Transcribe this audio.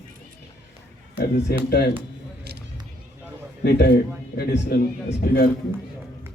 At the same time retired additional SP గారికి.